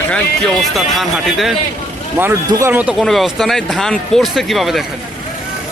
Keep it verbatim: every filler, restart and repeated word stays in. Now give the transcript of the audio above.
দেখেন কি অবস্থা ধান হাটিতে, মানুষ ঢোকার মতো কোনো ব্যবস্থা নাই। ধান পড়ছে কিভাবে দেখেন।